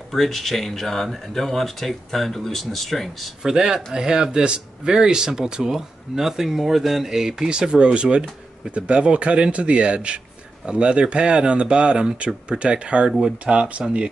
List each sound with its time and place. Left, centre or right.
0.1 s speech: centre
3.4 s a man's voice: centre